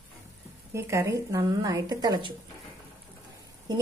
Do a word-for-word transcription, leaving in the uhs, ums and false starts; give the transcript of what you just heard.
ഈ കറി നന്നായിട്ട് തിളച്ചു.